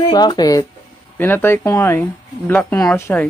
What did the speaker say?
Bakit? Pinatay ko nga eh. Black nga siya eh.